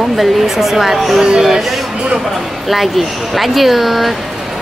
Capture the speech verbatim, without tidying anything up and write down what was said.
Beli sesuatu lagi. Lanjut.